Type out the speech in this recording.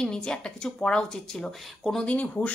নিচে একটা কিছু পরা উচিত ছিল। কোনোদিনই হুশ।